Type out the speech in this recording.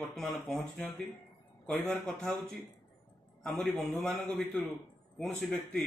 ବର୍ତ୍ତମାନ ପହଞ୍ଚିଛନ୍ତି। କହିବାର କଥା ହେଉଛି, ଆମରି ବନ୍ଧୁମାନଙ୍କ ଭିତରୁ କୌଣସି ବ୍ୟକ୍ତି।